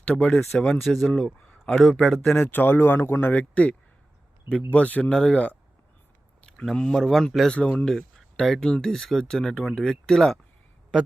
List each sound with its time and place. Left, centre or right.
0.0 s speech: centre
2.5 s speech: left; by 10.3 s centre